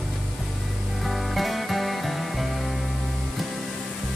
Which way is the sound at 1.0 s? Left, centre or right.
Centre.